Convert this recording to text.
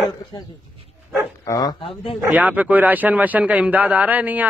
हाँ। यहाँ पे कोई राशन वाशन का इमदाद आ रहा है, नहीं आ?